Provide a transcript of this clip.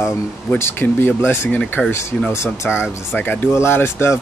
Which can be a blessing and a curse, you know, sometimes. It's like I do a lot of stuff,